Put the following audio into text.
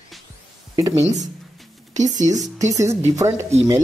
It means this is different email.